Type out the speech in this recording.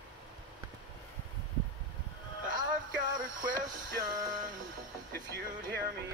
I've got a question, if you'd hear me.